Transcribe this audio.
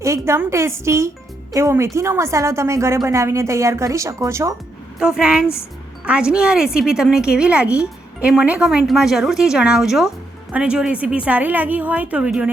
એકદમ ટેસ્ટી એવો મેથીનો મસાલો તમે ઘરે બનાવીને તૈયાર કરી શકો છો. તો ફ્રેન્ડ્સ, આજની આ રેસીપી તમને કેવી લાગી એ મને કમેન્ટમાં જરૂરથી જણાવજો અને જો રેસીપી સારી લાગી હોય તો વિડીયોને